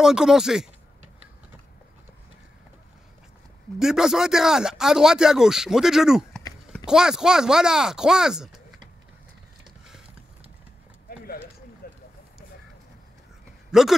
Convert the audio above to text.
Avant de commencer. Déplacement latéral, à droite et à gauche. Montée de genoux. Croise, croise, voilà, croise. L'autre.